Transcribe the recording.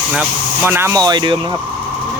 นะครับหม้อน้ำหม้อออยเดิมนะครับ